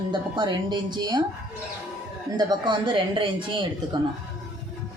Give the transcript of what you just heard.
இந்த பக்கம் 2 இன்ச்சையும் இந்த பக்கம் வந்து 2.5 இன்ச்சையும் எடுத்துக்கணும்.